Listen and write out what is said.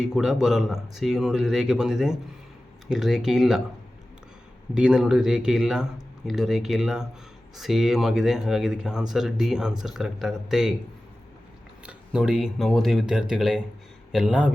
ಕೂಡ ಬರೋಲ್ಲ. ಸಿ ನೋಡಿ, ಇಲ್ಲಿ ರೇಖೆ ಬಂದಿದೆ, ಇಲ್ಲಿ ರೇಖೆ ಇಲ್ಲ. ಡಿನಲ್ಲಿ ನೋಡಿ, ರೇಖೆ ಇಲ್ಲ, ಇಲ್ಲಿ ರೇಖೆ ಇಲ್ಲ, ಸೇಮ್ ಆಗಿದೆ. ಹಾಗಾಗಿ ಇದಕ್ಕೆ answer D answer correct ಆಗುತ್ತೆ. ನೋಡಿ ನವೋದಯ ವಿದ್ಯಾರ್ಥಿಗಳೇ, ಎಲ್ಲ.